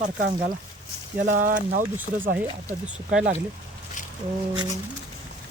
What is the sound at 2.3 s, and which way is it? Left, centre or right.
Speech, centre.